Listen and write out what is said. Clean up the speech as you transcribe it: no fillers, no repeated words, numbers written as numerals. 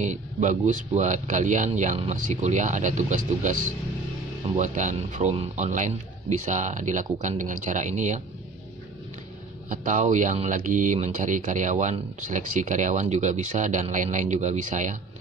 Bagus buat kalian yang masih kuliah, ada tugas-tugas pembuatan form online bisa dilakukan dengan cara ini ya. Atau yang lagi mencari karyawan, seleksi karyawan juga bisa, dan lain-lain juga bisa ya.